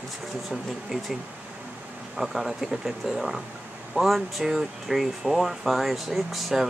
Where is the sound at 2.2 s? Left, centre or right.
Centre.